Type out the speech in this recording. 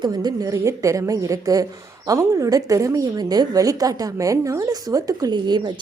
வந்து நிறைய திறமை இருக்குது. அவங்களோட திறமையை வந்து வெளிக்காட்டாமல் நாலு சுவத்துக்குள்ளேயே வச்சு.